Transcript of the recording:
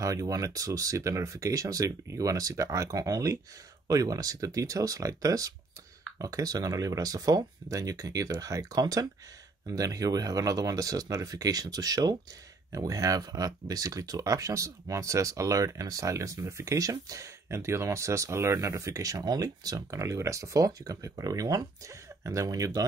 How you want it to see the notifications, if you want to see the icon only, or you want to see the details like this. Okay, so I'm going to leave it as default. Then you can either hide content, and then here we have another one that says notification to show, and we have basically two options. One says alert and silence notification, and the other one says alert notification only. So I'm going to leave it as default. You can pick whatever you want. And then when you're done,